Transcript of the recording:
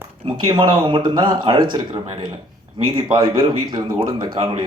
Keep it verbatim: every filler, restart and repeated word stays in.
முக்கியமானவங்க மட்டும்தான் அழைச்சிருக்கிற மேடையில். மீதி பாதி பேர் வீட்டில் இருந்து கூட இந்த காணொலி.